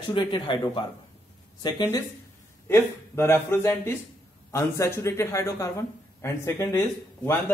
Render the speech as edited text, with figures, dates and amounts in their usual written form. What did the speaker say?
Saturated hydrocarbon. Second is if the refrigerant is unsaturated hydrocarbon, and second is when the